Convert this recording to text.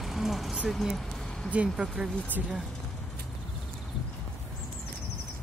Ну, сегодня день покровителя.